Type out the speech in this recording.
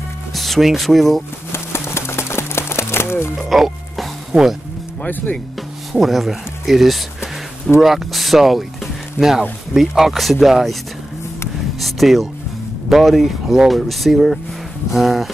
Swing swivel. Oh, what? My sling. Whatever. It is rock solid. Now, the oxidized steel body, lower receiver.